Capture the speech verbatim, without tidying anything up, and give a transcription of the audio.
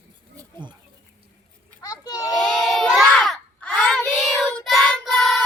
आम्ही उत्तम.